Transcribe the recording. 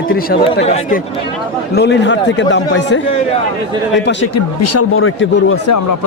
30,000 টাকা আজকে নলিনহাট থেকে দাম পাইছে। এই পাশে একটি বিশাল বড় একটি গরু আছে, আমরা।